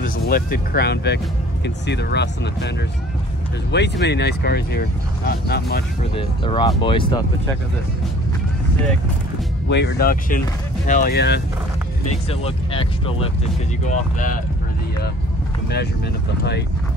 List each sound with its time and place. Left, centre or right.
0.0 s speech: left
3.7 s speech: left
6.1 s speech: centre
9.7 s speech: left
12.1 s speech: centre